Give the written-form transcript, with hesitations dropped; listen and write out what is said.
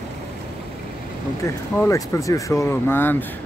Okay, all expensive showroom, and